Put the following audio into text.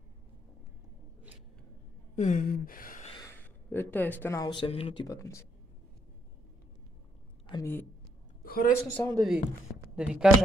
Ето е стана 8 минути, батенце. Ами, хора, искам само да ви кажа.